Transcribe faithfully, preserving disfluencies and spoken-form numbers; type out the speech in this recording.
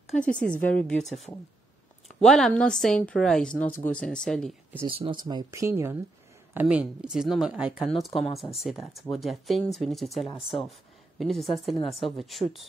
Can't you see it's very beautiful? While I'm not saying prayer is not good, sincerely, it is not my opinion. I mean, it is not my, I cannot come out and say that. But there are things we need to tell ourselves. We need to start telling ourselves the truth.